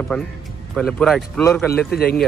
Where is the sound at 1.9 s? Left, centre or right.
Left.